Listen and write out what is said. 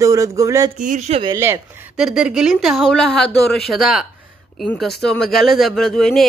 Dowlad goboleedka Hirshabelle dardargelinta howlaha doorashada. Inkastoo magaalada Beledweyne.